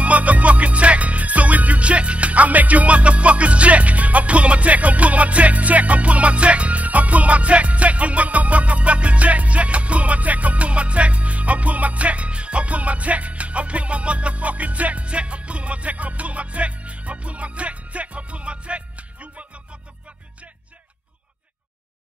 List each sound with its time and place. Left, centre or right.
0.0 s music: right